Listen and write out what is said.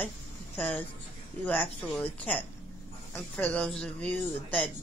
Because you absolutely can. And for those of you that